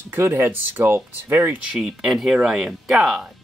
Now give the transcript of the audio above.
Good head sculpt, very cheap, and here I am. God.